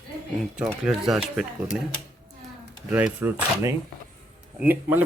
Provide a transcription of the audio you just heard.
Chocolates దాచి పెట్టుకుంది, dry fruits ఉన్నాయి అన్నీ. మళ్ళీ.